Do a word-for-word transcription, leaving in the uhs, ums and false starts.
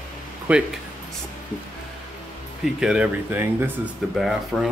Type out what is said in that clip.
Quick peek at everything. This is the bathroom.